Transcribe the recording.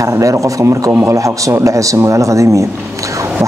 Xarardheere qofka marka uu maqlo waxaa kusoo dhacaysa magaalo qadiimiya.